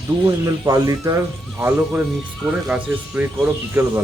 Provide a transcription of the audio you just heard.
2 ml per litre ভালো করে mix করে গাছে স্প্রে করো বিকেলবেলা।